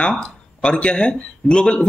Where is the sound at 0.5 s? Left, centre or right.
Centre.